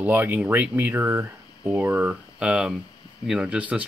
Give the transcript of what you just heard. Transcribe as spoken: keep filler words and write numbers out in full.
Logging rate meter or, um, you know, just this.